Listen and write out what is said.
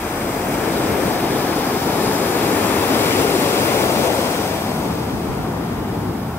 (no speech)